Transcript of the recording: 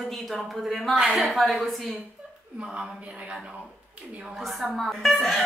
Dito, non potrei mai fare così. Mamma mia, raga, no. Io Questa mano.